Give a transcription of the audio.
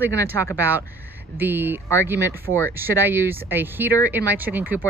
Going to talk about the argument for should I use a heater in my chicken coop or